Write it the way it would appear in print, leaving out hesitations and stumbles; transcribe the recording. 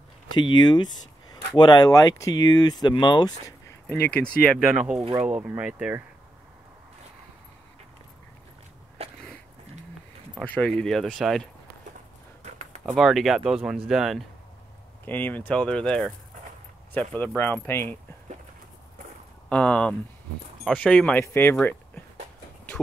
to use, what I like to use the most, and you can see I've done a whole row of them right there. I'll show you the other side. I've already got those ones done. Can't even tell they're there, except for the brown paint. I'll show you my favorite tool.